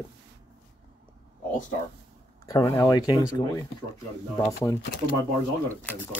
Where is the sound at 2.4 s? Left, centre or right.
Centre.